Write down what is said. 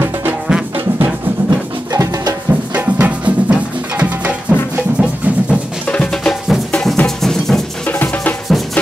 (no speech)